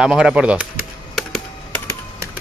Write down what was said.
Vamos ahora por dos.